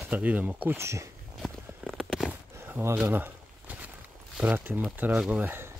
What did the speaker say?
Sad idemo kući. Lagano pratimo tragove.